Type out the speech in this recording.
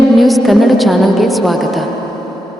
News Kannada ಚಾನೆಲ್ಗೆ ಸ್ವಾಗತ.